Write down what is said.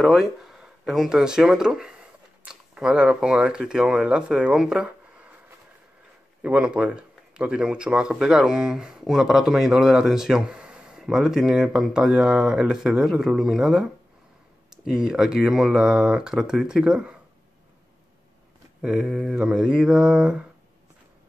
Hoy es un tensiómetro, ¿vale? Ahora os pongo en la descripción el enlace de compra. Y bueno, pues no tiene mucho más que explicar. Un aparato medidor de la tensión, ¿vale? Tiene pantalla LCD retroiluminada. Y aquí vemos las características, la medida.